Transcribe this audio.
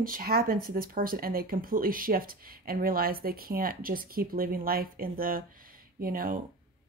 Happens to this person and they completely shift and realize they can't just keep living life in the, you know,